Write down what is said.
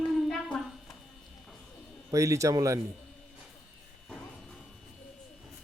म्हणून दाखवा. पहिलीच्या मुलांनी.